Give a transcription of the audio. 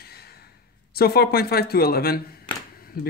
So 4.5 to 11.